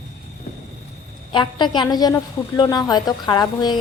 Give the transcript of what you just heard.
একটা কেন যেন ফুটলো না, হয়তো খারাপ হয়ে।